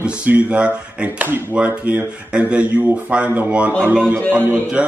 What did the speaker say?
Pursue that and keep working, and then you will find the one on your journey.